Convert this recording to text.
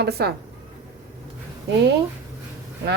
Besar. Ni.